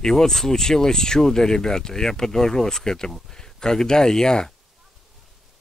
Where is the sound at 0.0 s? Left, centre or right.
Centre.